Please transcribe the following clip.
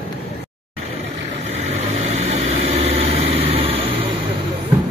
(no speech)